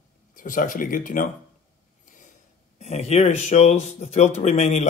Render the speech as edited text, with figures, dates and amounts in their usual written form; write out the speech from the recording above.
So it's actually good to know. And here it shows the filter remaining